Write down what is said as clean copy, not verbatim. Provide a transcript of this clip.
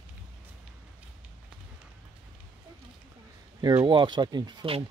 Here, walk so I can film.